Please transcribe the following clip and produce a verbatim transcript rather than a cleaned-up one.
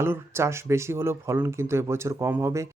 আলুর চাষ বেশি হলেও ফলন কিন্তু এবছর কম হবে।